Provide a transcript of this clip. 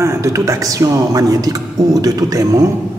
De toute action magnétique ou de tout aimant.